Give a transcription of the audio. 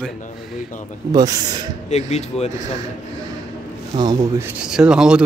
करना है वही कहाँ पे। बस। एक बीच वो है तो सामने। हाँ वो भी अच्छा, वहाँ बहुत।